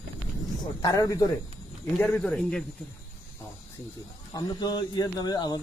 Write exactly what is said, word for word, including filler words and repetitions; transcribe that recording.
ও, তারের ভিতরে, ইন্ডিয়ার ভিতরে। ইন্ডিয়ার ভিতরে। ও, চিনছি। আমরা তো ইয়ের নামে আমাদের।